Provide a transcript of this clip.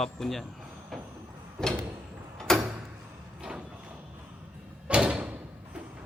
Po niyan.